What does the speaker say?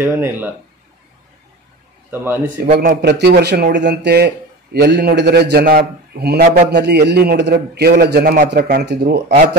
ಸೇವನೆ ಇಲ್ಲ. ತಮ್ಮ ಅನಿಸಿಕೆ. ಇವಾಗ ನಾವು ಪ್ರತಿ ವರ್ಷ ನೋಡಿದಂತೆ ಎಲ್ಲಿ ನೋಡಿದರೆ ಜನ, ಹುಮ್ನಾಬಾದ್ನಲ್ಲಿ ಎಲ್ಲಿ ನೋಡಿದರೆ ಕೇವಲ ಜನ ಮಾತ್ರ ಕಾಣ್ತಿದ್ರು. ಆ.